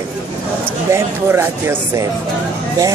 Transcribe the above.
בן פורת יוסף.